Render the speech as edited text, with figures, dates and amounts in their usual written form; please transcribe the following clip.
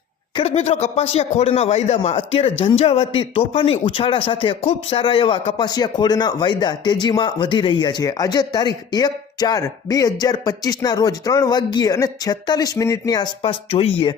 ખેડૂત મિત્રો, કપાસિયા ખોળના વાયદામાં અત્યારે ઝંઝાવાતી તોફાની ઉછાળા સાથે ખૂબ સારા એવા કપાસિયા ખોળના વાયદા તેજીમાં વધી રહ્યા છે. આજે તારીખ 1/4/2025ના રોજ 3 વાગ્યે અને 46 મિનિટની આસપાસ જોઈએ.